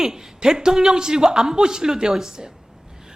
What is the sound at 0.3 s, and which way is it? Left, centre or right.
A man's voice, right.